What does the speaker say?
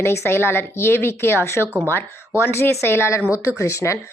இணை செயலாளர் AVK Ashokkumar, ஒன்றிய செயலாளர் முத்துகிருஷ்ணன்,